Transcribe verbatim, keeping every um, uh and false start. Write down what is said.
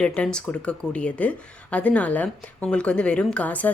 Returns கொடுக்கக்கூடியது. அதனால உங்களுக்கு வந்து வெறும் காசாக.